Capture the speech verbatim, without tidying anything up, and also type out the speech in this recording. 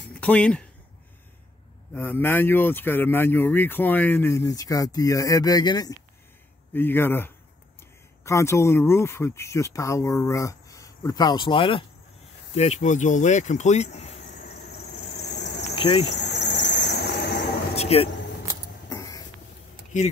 Clean. Uh, manual, it's got a manual recline, and it's got the uh, airbag in it. You got a console in the roof, which just power uh, with a power slider. Dashboard's all there, complete. Okay, let's get heated.